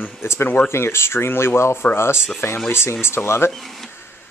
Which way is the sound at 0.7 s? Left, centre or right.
Left.